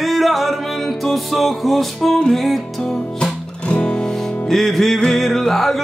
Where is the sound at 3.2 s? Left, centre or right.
Centre.